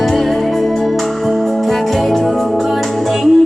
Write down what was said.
ย ข้าเคยถูกคนทิ้ง